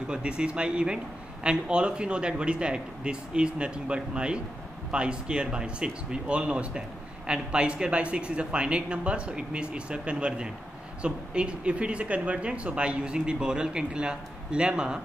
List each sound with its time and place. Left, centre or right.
0.1 s a man's voice: centre